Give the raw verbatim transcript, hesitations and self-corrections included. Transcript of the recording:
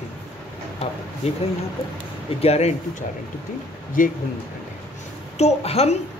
आप देख रहे हैं यहाँ पर ग्यारह इंटू चार इंटू तीन, ये घन है। तो हम।